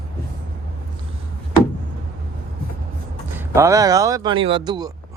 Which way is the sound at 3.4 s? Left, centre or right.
Centre.